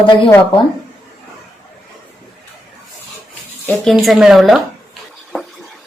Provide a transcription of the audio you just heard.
घेऊ आपण. 1 इंच मिळवलं.